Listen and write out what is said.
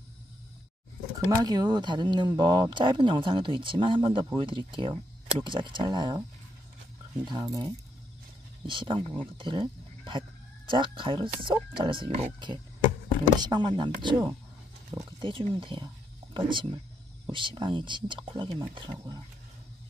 금화규 다듬는 법 짧은 영상에도 있지만 한 번 더 보여드릴게요. 이렇게 짧게 잘라요. 그런 다음에 이 씨방 부분 끝에를 바짝 가위로 쏙 잘라서 이렇게, 그러면 씨방만 남죠? 이렇게 떼주면 돼요. 꽃받침을. 이 씨방이 진짜 콜라겐 많더라고요.